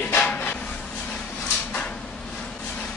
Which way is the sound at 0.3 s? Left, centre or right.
Left.